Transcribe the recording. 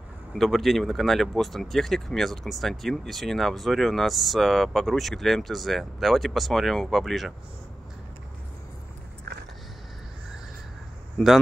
Добрый день, вы на канале Boston Technic, меня зовут Константин, и сегодня на обзоре у нас погрузчик для МТЗ. Давайте посмотрим его поближе.